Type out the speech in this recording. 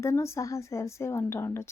ಅದನ್ನು ಸಹ ಸೇರಿಸಿ ಒಂದು ರೌಂಡು.